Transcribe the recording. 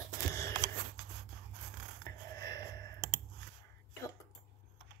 Duck.